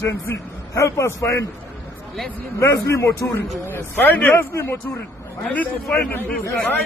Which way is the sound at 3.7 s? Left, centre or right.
Left.